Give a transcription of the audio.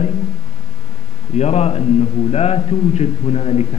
يرى أنه لا توجد هنالك.